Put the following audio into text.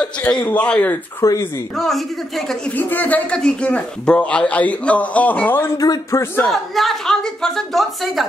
A liar. It's crazy. No, he didn't take it. If he didn't take it, he gave it. Bro, I 100%. No, not 100%. Don't say that.